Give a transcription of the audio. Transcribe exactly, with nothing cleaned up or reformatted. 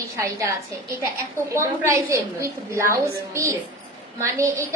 শাড়িটা আছে, এটা এত কম প্রাইসে with blouse piece, মানে এটা।